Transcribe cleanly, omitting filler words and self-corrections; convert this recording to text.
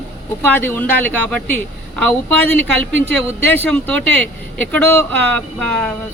ఉపాధి ఉండాలి కాబట్టి ఆ ఉపాధిని కల్పించే ఉద్దేశంతో ఎక్కడో.